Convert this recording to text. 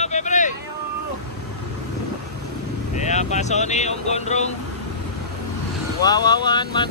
Febri. Ya, Pak Sony, Om Gondrong, Wawawan.